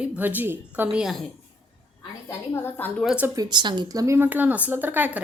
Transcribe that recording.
भजी कमी आहे. आणि त्यांनी मला तांदूळाचं पीठ सांगितलं. मी म्हटलं नसलं तर काय करायचं?